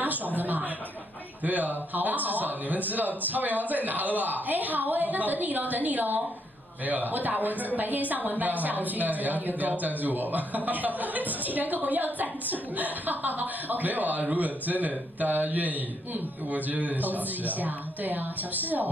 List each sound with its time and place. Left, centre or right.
0.4 s chuckle: right
1.4 s a woman's voice: right